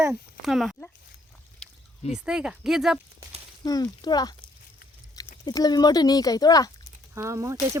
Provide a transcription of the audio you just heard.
हा मा. दिसतंय का? घे जा. तोडा. इथलं बी मोठं नाही काही, तोडा. हा, मग त्याचे.